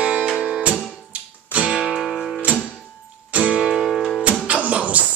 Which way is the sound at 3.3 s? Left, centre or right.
Right.